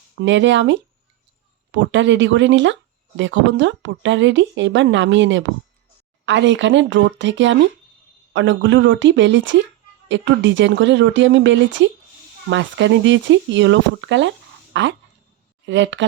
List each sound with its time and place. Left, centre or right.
0.2 s speech: right